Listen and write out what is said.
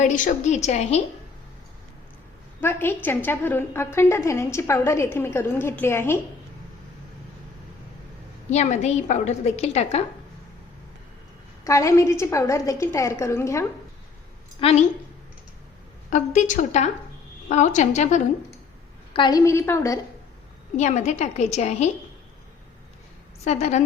बडीशोप घ्यायची आहे व एक चमचा भरून अखंड धन्यांची पावडर येथे मी करून घेतली आहे. यामध्ये ही पावडर देखील टाका. काळ्या मिरीची पावडर देखील तयार करून घ्या आणि अगदी छोटा पाव चमचा भरून काळी मिरी पावडर यामध्ये टाकायची आहे. साधारण.